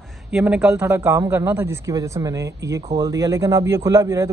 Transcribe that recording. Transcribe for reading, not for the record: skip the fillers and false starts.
ये मैंने कल थोड़ा काम करना था जिसकी वजह से मैंने ये खोल दिया, लेकिन अब ये खुला भी रहे तो।